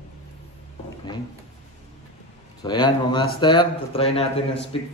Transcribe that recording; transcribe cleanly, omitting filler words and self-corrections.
Okay. So ayan mga master, try natin ng speed.